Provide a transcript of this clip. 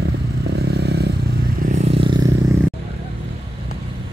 (no speech)